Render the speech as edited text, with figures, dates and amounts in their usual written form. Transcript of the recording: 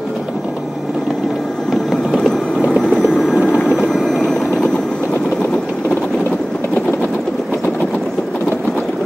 (no speech)